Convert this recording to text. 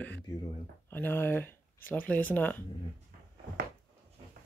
Beautiful. I know. It's lovely, isn't it? Mm.